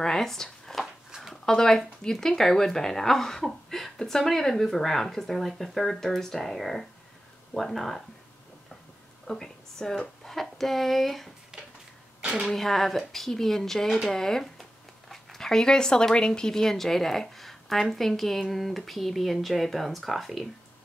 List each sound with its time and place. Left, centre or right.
0.0 s speech: centre
9.3 s speech: centre
11.5 s a sound: centre
12.5 s speech: centre